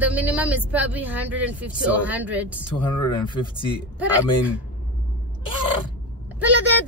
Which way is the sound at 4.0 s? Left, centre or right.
Centre.